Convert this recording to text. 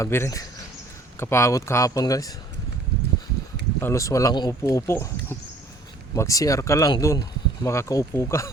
Grabe rin. Kapagod kahapon, guys. Halos walang upo-upo. Mag-CR ka lang dun, makakaupo ka.